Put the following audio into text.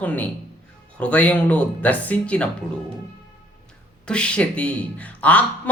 హృదయంలో దర్శించినప్పుడు తుష్యతి, ఆత్మ.